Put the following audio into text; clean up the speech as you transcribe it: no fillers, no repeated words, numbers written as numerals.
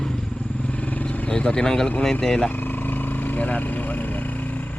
So ito, tinanggal ko na yung tela. Tingnan natin yung ano niya.